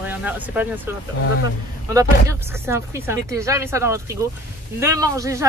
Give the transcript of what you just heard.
C'est pas bien ce qu'on va faire. On doit pas le dire parce que c'est un fruit. Ça. Mettez jamais ça dans votre frigo. Ne mangez jamais.